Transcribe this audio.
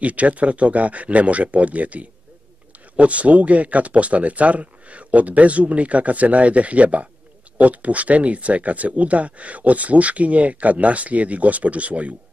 I četvrtoga ne može podnijeti. Od sluge kad postane car, od bezumnika kad se najede hljeba, od puštenice kad se uda, od sluškinje kad naslijedi gospođu svoju.